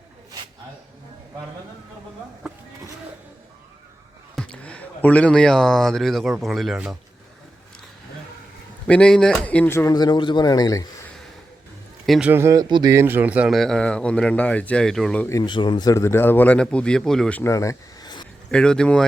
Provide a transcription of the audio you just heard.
ഉള്ളിലൊന്നും യാതൊരുവിധ കുഴപ്പങ്ങളില്ല കേട്ടോ. പിന്നെ ഇതിന്റെ ഇൻഷുറൻസിനെ കുറിച്ച് പറയുകയാണെങ്കിലേ, ഇൻഷുറൻസ് പുതിയ ഇൻഷുറൻസാണ്. 1-2 ആഴ്ച ആയിട്ടുള്ളൂ ഇൻഷുറൻസ് എടുത്തിട്ട്. അതുപോലെ തന്നെ പുതിയ പൊല്യൂഷനാണ്. 73,000.